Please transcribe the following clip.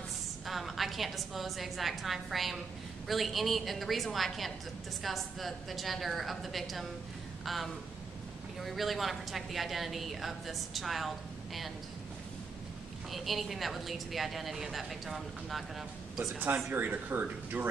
I can't disclose the exact time frame. Really, and the reason why I can't discuss the gender of the victim, you know, we really want to protect the identity of this child, and anything that would lead to the identity of that victim, I'm not going to discuss. But the time period occurred during.